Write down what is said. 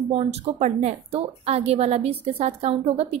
Bonds को पढ़ना है तो आगे वाला भी इसके साथ काउंट होगा।